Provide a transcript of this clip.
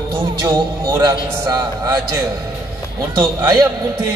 7 orang sahaja. Untuk ayam gunting.